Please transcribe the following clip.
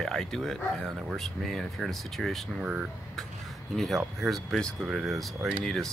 I do it, and it works for me. And if you're in a situation where you need help, here's basically what it is. All you need is